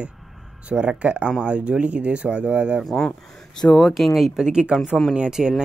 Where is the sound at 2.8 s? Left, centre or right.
Centre.